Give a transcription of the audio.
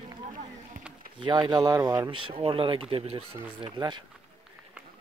Yaylalar varmış. Oralara gidebilirsiniz dediler.